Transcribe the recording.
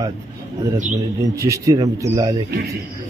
हज़रत मोइनुद्दीन चिश्ती रहमतुल्लाह अलैह की थी।